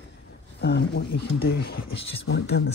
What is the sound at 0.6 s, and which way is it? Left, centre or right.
Speech, left.